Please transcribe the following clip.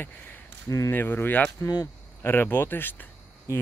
Невероятно работещ.